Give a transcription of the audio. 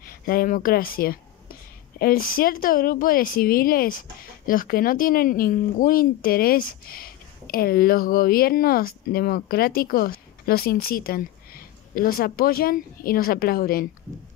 la democracia. El cierto grupo de civiles, los que no tienen ningún interés en los gobiernos democráticos, los incitan, los apoyan y los aplauden.